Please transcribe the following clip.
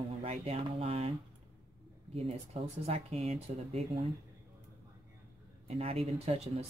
Going right down the line, getting as close as I can to the big one and not even touching the